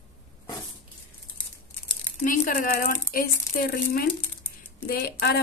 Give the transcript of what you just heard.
Me encargaron este rímel de